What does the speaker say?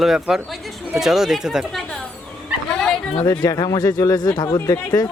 ব্যাপার। তো চলো দেখতে থাকো। আমাদের জ্যাঠামশাই চলে এসেছে ঠাকুর দেখতে।